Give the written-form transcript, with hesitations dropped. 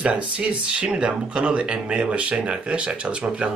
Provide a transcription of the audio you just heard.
Siz şimdiden bu kanalı emmeye başlayın arkadaşlar. Çalışma planı.